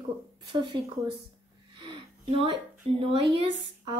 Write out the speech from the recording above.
Pfiffikus. Neues.